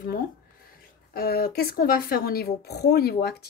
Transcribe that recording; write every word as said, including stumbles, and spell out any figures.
Euh, qu'est-ce qu'on va faire au niveau pro, au niveau activité?